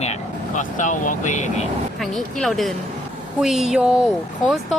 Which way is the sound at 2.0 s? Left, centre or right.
Centre.